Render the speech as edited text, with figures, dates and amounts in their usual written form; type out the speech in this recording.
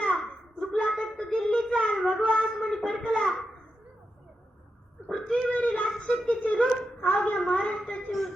झुकला तख्त दिल्लीचा आणि भगवा आसमानी फडकला. पृथ्वीवरील आदिशक्तीचे रूप अवघ्या महाराष्ट्राचे.